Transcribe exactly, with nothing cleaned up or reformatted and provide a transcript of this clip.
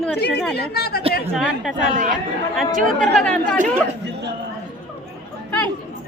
वर्ष झालं त्याच्यावर आता चालू आहे. आणि चिऊ तर बघा आमची चिऊ काय.